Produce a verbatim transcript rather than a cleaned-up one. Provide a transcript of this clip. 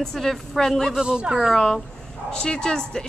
Sensitive, friendly little girl. She just,